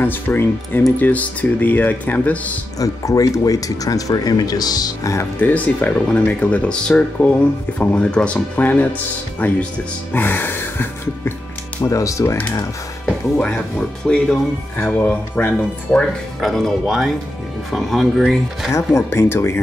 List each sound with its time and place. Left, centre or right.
0.0 s speech: left
2.8 s speech: left
5.4 s speech: centre
11.8 s speech: left
14.0 s speech: centre
16.3 s speech: centre
18.7 s speech: left